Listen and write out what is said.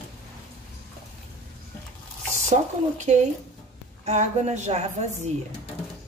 Só coloquei água na jarra vazia.